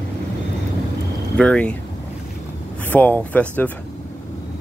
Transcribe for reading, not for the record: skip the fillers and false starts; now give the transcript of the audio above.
Very fall festive.